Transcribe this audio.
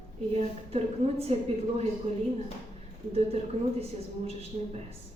Як торкнуться підлоги коліна, доторкнутися зможеш небес.